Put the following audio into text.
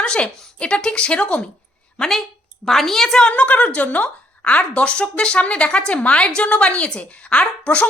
মানুষে, এটা ঠিক সেরকমই। মানে বানিয়েছে অন্য কারোর জন্য, আর দর্শকদের সামনে দেখাচ্ছে মায়ের জন্য বানিয়েছে, আর প্রশংসা।